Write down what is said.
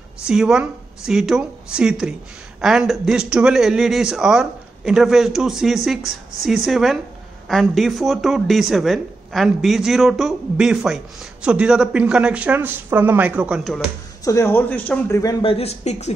C1, C2, C3, and these 12 LEDs are interfaced to C6, C7 and D4 to D7 and B0 to B5. So these are the pin connections from the microcontroller. So the whole system driven by this PIC.